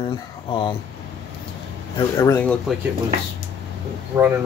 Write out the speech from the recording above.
Everything looked like it was running.